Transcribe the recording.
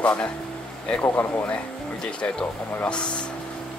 ね、効果の方をね見ていきたいと思います。